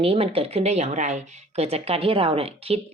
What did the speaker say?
นี้มันเกิดขึ้นได้อย่างไร เกิดจากการที่เราเนี่ยคิด